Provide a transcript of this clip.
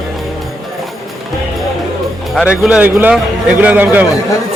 আর এগুলার দাম কেমন?